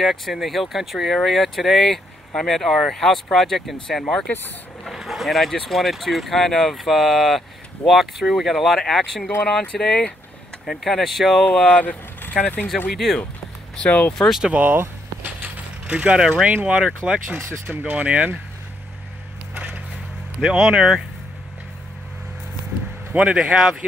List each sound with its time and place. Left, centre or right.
0.0 s speech: centre
9.4 s speech: centre
10.6 s speech: centre
11.5 s speech: left
12.2 s vehicle: left
12.9 s speech: centre
13.7 s speech: left
14.5 s speech: right
15.9 s speech: centre
19.5 s a sound: right
20.4 s speech: centre
23.1 s speech: centre